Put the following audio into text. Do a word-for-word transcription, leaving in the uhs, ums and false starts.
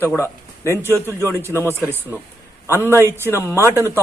కూడా నేను చేతులు జోడించి నమస్కరిస్తున్నాం. అన్న ఇచ్చిన మాటను.